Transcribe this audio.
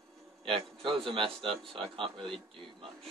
Yeah, controls are messed up, so I can't really do much.